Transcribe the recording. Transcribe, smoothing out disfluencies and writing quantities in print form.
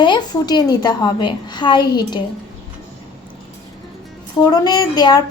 ফুটিয়ে নিতে হবে হাই হিটে। ফোড়নে দেওয়ার।